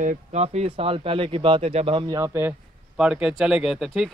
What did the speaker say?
काफ़ी साल पहले की बात है जब हम यहाँ पे पढ़ के चले गए थे, ठीक।